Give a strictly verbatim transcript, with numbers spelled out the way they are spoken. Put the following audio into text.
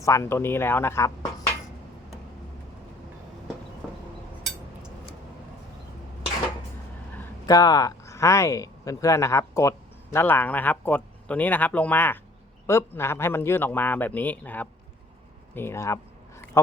ฟันตัวนี้แล้วนะครับ ก็ให้เพื่อนๆนะครับ กดด้านหลังนะครับ กดตัวนี้นะครับลงมาปุ๊บนะครับ ให้มันยื่นออกมาแบบนี้นะครับ นี่นะครับ พอ